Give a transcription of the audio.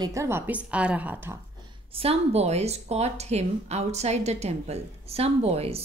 लेकर वापस आ रहा था। Some boys caught him outside the temple. Some boys.